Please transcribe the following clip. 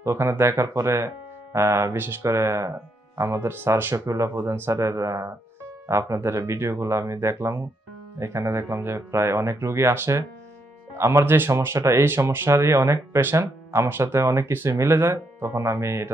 তো ওখানে দেখার পরে বিশেষ করে আমাদের স্যার শফিউল্লাহ প্রধান স্যারের আপনাদের ভিডিওগুলো আমি দেখলাম। এখানে দেখলাম যে প্রায় অনেক রোগী আসে। আমার যে সমস্যাটা, এই সমস্যারই অনেক পেশেন্ট আমার সাথে অনেক কিছুই মিলে যায়। তখন আমি এটা